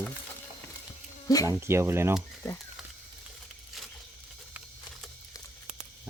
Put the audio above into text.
หลังเขียวไปเลยเนาะ จ้ะ